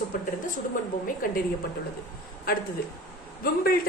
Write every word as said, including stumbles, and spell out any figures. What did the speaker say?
பூசப்பட்டிருந்த சுடுமண் பொம்மை கண்டறியப்பட்டுள்ளது. அடுத்தது விம்பிள்டன்.